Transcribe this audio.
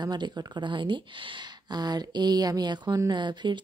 আমার রেকর্ড করা হয়নি। আর এই আমি এখন ফিরছি।